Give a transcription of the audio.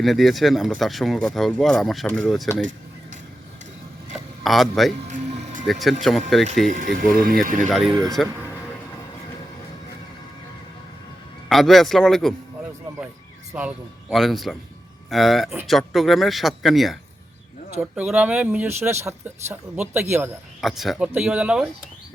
কিনে দিয়েছেন, আমরা তার সঙ্গে কথা বলবো। আর আমার সামনে রয়েছেন এই আহাদ ভাই, দেখছেন চমৎকার একটি গরু নিয়ে তিনি দাঁড়িয়ে রয়েছেন। আহাদ ভাই, আসসালামু আলাইকুম। ওয়ালাইকুম আসসালাম ভাই, আসসালামু আলাইকুম। ওয়ালাইকুম আসসালাম। চট্টগ্রামের সাতকানিয়া। চট্টগ্রামে মিরসরাই বোত্তাকিয়া বাজার। আচ্ছা, বোত্তাকিয়া বাজার না ভাই?